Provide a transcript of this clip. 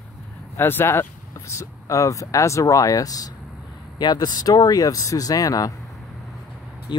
Of Azarias. You have the story of Susanna. You